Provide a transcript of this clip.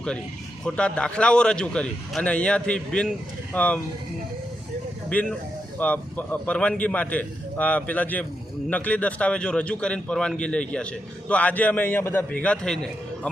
કરી, ખોટા દાખલાઓ રજૂ કરી અને અહીંયાથી બિન પરવાનગી માટે પેલા જે નકલી દસ્તાવેજો રજૂ કરીને પરવાનગી લઈ ગયા છે. તો આજે અમે અહીંયા બધા ભેગા થઈને.